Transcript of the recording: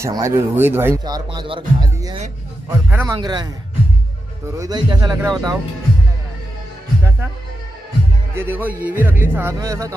हमारे रोहित भाई 4-5 बार खा लिए हैं और फिर मांग रहे हैं। तो रोहित भाई कैसा लग रहा है बताओ? कैसा? ये देखो ये भी रख ली साथ में, ऐसा।